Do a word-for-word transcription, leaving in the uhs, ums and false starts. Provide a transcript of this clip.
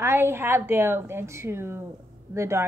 I have delved into the dark.